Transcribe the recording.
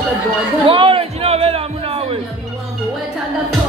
Wa orange nawe beeramu naawe.